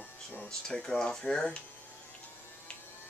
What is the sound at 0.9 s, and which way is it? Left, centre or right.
Speech, centre.